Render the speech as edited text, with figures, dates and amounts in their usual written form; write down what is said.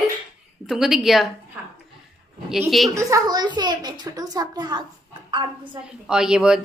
तुमको दिख गया? हाँ। ये केक छोटू सा होल से मैं छोटू सा अपने हाथ आग घुसा के। और ये वो।